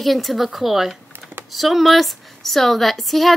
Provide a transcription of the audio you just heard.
To the core. So much so that she had.